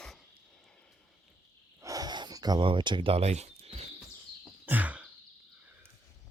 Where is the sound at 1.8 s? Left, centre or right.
Right.